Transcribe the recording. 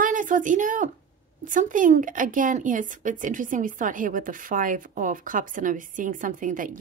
Nine of Swords, you know, something, again, you know, it's interesting we start here with the Five of Cups, and I was seeing something that